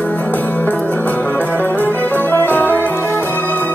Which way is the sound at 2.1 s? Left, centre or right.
Left.